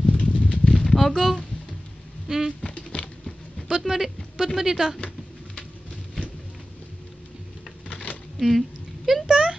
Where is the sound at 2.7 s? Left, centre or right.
Left.